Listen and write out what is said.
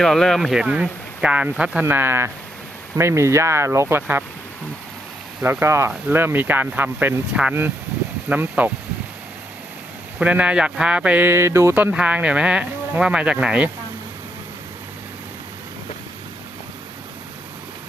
เราเริ่มเห็นการพัฒนา ไม่มีหญ้ารกแล้วครับ แล้วก็เริ่มมีการทำเป็นชั้น น้ำตก คุณนานาอยากพาไปดูต้นทางหน่อยไหมฮะว่ามาจากไหน